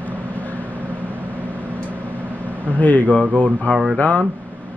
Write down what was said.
And here you go, I go and power it on.